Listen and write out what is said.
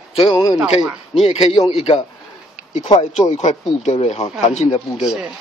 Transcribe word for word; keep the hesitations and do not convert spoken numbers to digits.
所以我们你可以，你也可以用一个一块做一块布，对不对？哈，弹性的布，对不对？